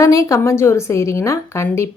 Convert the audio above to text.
உடனே கம்மஞ்சோறு செய்கிறீங்கன்னா கண்டிப்பாக.